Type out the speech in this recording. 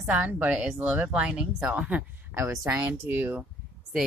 Sun, but it is a little bit blinding, so I was trying to stay.